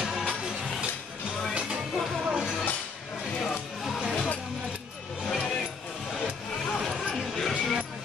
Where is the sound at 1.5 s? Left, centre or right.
Right.